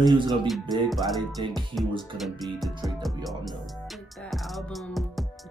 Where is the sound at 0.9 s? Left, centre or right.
Centre.